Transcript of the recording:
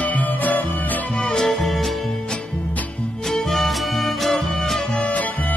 (no speech)